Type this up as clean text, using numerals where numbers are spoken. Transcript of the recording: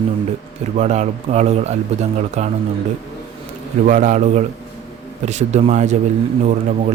ഒരുപാട് ആളുകൾ അത്ഭുതങ്ങൾ കാണുന്നുണ്ട്. ഒരുപാട് ആളുകൾ പരിശുദ്ധമായ ജബൽ നൂറിന്റെ മുകളിൽ.